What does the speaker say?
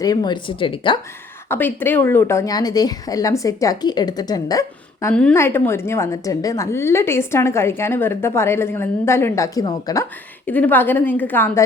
മൊരിച്ചിട്ടെടുക്കാം. അപ്പോൾ ഇത്രയേ ഉള്ളൂ കേട്ടോ. ഞാനിത് എല്ലാം സെറ്റാക്കി എടുത്തിട്ടുണ്ട്. നന്നായിട്ട് മൊരിഞ്ഞ് വന്നിട്ടുണ്ട്. നല്ല ടേസ്റ്റാണ് കഴിക്കാൻ. വെറുതെ പറയില്ല, നിങ്ങൾ എന്തായാലും ഉണ്ടാക്കി നോക്കണം. ഇതിന് പകരം നിങ്ങൾക്ക് കാന്താരി